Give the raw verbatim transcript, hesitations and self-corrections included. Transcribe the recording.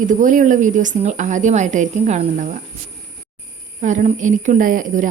ഇതുപോലെയുള്ള വീഡിയോസ് നിങ്ങൾ ആദ്യമായിട്ടായിരിക്കും കാണുന്നുണ്ടാവുക. കാരണം എനിക്കുണ്ടായ ഇതൊരു.